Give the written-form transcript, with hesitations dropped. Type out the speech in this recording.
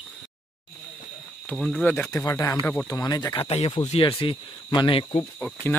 তো বন্ধুরা, দেখতে পাররায় আমরা বর্তমানে জাগাত আইয়া পৌঁছি আরছি, মানে খুব কিনা।